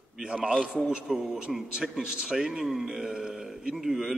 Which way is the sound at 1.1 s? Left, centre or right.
Centre.